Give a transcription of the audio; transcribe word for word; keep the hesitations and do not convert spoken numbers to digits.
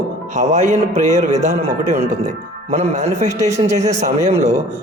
Hawaiian prayer విధానం ఒకటి ఉంటుంది. మనం మేనిఫెస్టేషన్ చేసే సమయంలో.